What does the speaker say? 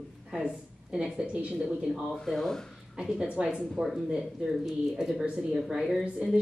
has an expectation that we can all fill. I think that's why it's important that there be a diversity of writers in the